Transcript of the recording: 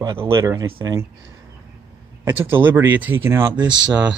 By the lid or anything. I took the liberty of taking out this